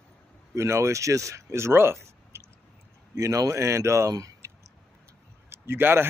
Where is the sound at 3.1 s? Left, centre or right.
Right.